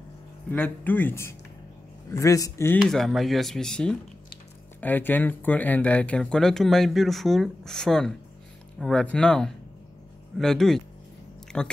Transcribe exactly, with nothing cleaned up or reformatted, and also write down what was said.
Let's do it. This is uh, my U S B C. I can co- and I can connect to my beautiful phone right now. Let's do it. Okay.